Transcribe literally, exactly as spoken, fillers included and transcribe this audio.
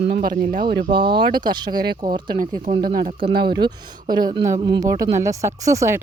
ഒന്നും പറഞ്ഞില്ല. ഒരുപാട് കർഷകരെ കോർത്തിണക്കിക്കൊണ്ട് നടക്കുന്ന ഒരു ഒരു മുമ്പോട്ട് നല്ല സക്സസ് ആയിട്ട്.